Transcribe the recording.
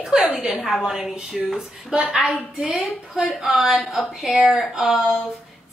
Clearly didn't have on any shoes, but I did put on a pair of